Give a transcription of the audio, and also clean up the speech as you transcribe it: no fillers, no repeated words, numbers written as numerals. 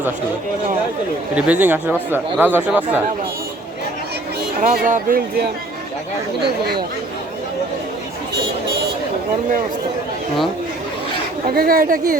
আসলে এটা বেজিং হাঁসের বাচ্চা, রাজহাঁসের বাচ্চা। রাজা বেলজিয়াম মিলে গরমের অবস্থা। হুম। কাকা, এটা কি?